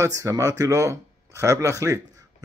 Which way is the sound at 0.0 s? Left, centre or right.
Right.